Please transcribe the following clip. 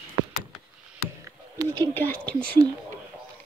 As you guys can see.